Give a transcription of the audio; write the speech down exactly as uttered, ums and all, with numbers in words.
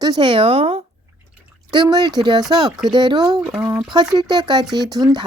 뜨세요. 뜸을 들여서 그대로 어, 퍼질 때까지 둔